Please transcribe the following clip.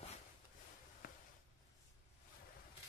(no speech)